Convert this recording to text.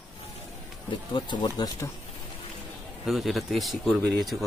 দেখতে পাচ্ছ বট গাছটা, দেখো এটা থেকে শিকড় বেরিয়েছে।